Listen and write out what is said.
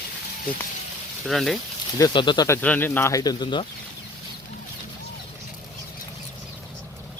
చూడండి, ఇదే సొద్ద తోట. చూడండి నా హైట్ ఎంత ఉందో.